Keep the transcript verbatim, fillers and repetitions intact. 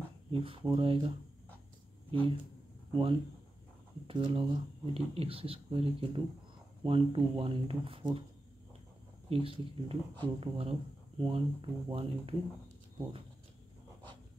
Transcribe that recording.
ये four आएगा, ये one twelve होगा, यदि x square equal to one two one into four, x equal to root over of one two one into four.